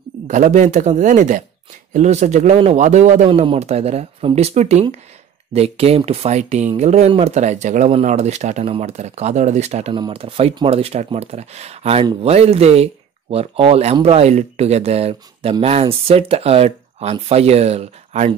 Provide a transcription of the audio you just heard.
ಗಲಭೆ ಅಂತಕ್ಕಂಥದ್ದು ಏನಿದೆ, ಎಲ್ಲರೂ ಸಹ ಜಗಳವನ್ನು, ವಾದವಿವಾದವನ್ನು ಮಾಡ್ತಾ ಇದ್ದಾರೆ. From disputing they came to fighting. ಎಲ್ಲರೂ ಏನು ಮಾಡ್ತಾರೆ? ಜಗಳವನ್ನು ಆಡೋದಕ್ಕೆ ಸ್ಟಾರ್ಟನ್ನು ಮಾಡ್ತಾರೆ, ಕಾದಾಡೋದಕ್ಕೆ ಸ್ಟಾರ್ಟನ್ನು ಮಾಡ್ತಾರೆ, ಫೈಟ್ ಮಾಡೋದಕ್ಕೆ ಸ್ಟಾರ್ಟ್ ಮಾಡ್ತಾರೆ. And while they were all embroiled together, the man set the hut on fire and